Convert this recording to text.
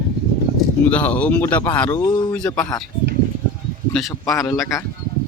দেখো অম্বুদা পাহাড়, ওই যে পাহাড়, সব পাহাড় এলাকা।